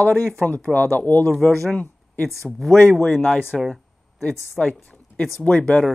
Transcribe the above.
Quality from the older version, it's way, way nicer. It's like, it's way better.